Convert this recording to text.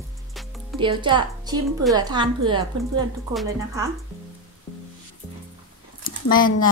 เดี๋ยวจะชิมเผื่อทานเผื่อเพื่อนๆทุกคนเลยนะคะ Mijn.